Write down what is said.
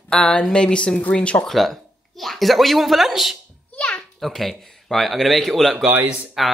And maybe some green chocolate. Yeah. Is that what you want for lunch? Yeah. Okay. Right, I'm going to make it all up, guys.